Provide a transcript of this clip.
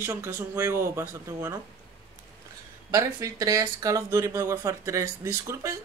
Que es un juego bastante bueno. Battlefield 3, Call of Duty Modern Warfare 3. Disculpen.